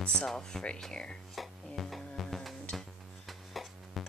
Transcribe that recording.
Itself right here. And